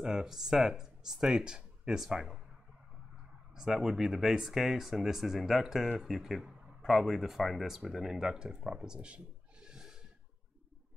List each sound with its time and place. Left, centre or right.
0.0 s speech: centre
3.5 s speech: centre
8.6 s a sound: centre